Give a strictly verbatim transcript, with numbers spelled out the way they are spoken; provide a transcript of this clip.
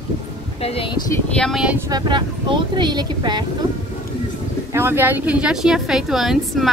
Pra gente. E amanhã a gente vai pra outra ilha aqui perto. É uma viagem que a gente já tinha feito antes, mas